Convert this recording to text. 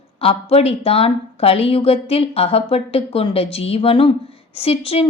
அப்படித்தான் கலியுகத்தில் அகப்பட்டு கொண்ட ஜீவனும் சிற்றின்.